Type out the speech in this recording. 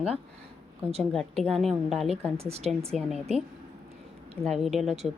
కొంచెం గట్టిగానే ఉండాలి కన్సిస్టెన్సీ అనేది. ఇలా వీడియోలో.